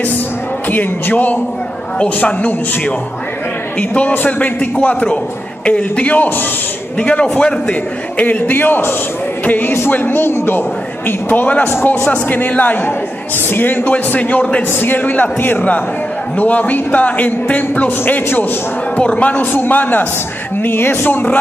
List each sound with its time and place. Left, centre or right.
0.7 s a man's voice: left
4.3 s a man's voice: left
7.0 s a man's voice: left
8.2 s speech: left
14.7 s speech: left
15.0 s speech: left
18.9 s speech: left